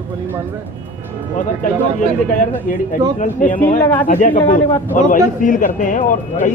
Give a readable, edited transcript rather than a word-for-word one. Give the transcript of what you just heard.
को नहीं मान रहे। और सर कई बार ये भी देखा यार, एडिशनल सीएमओ है अजय कपूर, और वही सील करते हैं और कई।